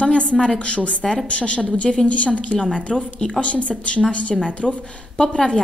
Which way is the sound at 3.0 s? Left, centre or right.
Left.